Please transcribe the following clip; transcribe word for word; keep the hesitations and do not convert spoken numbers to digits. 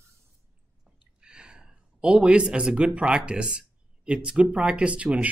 Always, as a good practice, it's good practice to ensure